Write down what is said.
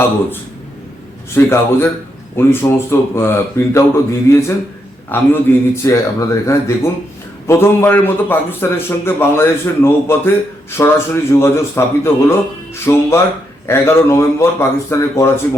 কাগজ, সেই কাগজের উনি সমস্ত প্রিন্ট আউটও দিয়ে দিয়েছেন, আমিও দিয়ে দিচ্ছি আপনাদের এখানে। দেখুন, প্রথমবারের মতো পাকিস্তানের সঙ্গে বাংলাদেশের নৌপথে সরাসরি যোগাযোগ স্থাপিত হলো সোমবার 11 নভেম্বর পাকিস্তানের করাচি।